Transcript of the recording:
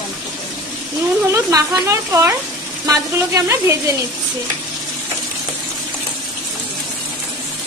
নুন হলুদ মাখানোর পর মাছগুলোকে আমরা ভেজে নিচ্ছি।